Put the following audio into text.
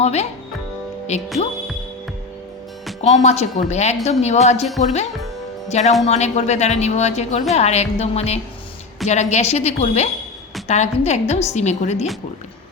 হবে, একটু কম আঁচে করবে, একদম নিভা আঁচে করবে। যারা উনুনে করবে তারা নিভা আঁচে করবে, আর একদম মানে যারা গ্যাসেতে করবে তারা কিন্তু একদম সিমে করে দিয়ে করবে।